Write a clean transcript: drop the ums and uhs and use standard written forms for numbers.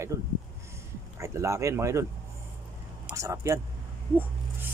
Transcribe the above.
Idol. Kahit lalaki yan mga idol. Masarap yan.